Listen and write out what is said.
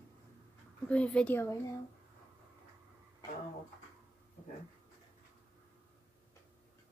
I'm doing a video right now. Oh, okay.